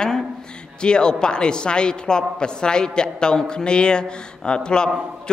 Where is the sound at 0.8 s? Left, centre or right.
Left.